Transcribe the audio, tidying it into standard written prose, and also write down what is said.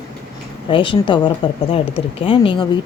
Ration துவர பருப்பை தான் எடுத்திருக்கேன். நீங்கள்